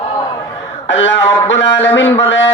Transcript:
আল্লাহ রব্বুল আলামিন বলেন।